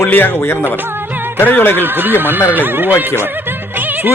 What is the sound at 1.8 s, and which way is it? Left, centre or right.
Speech, right.